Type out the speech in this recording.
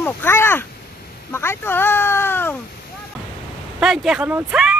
Một cái à, mà cái tôi. Bên chị không nó xa.